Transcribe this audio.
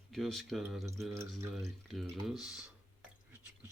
Göz kararı biraz daha ekliyoruz.